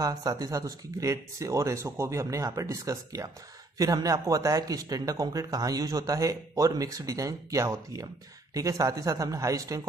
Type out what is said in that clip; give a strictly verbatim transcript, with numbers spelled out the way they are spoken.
साथ ही साथ उसकी ग्रेड से और रेशो को भी हमने यहाँ पर डिस्कस किया। फिर हमने आपको बताया कि स्टैंडर्ड कंक्रीट कहाँ यूज होता है और मिक्स डिजाइन क्या होती है, ठीक है। साथ ही साथ हमने हाई स्ट्रेंथ।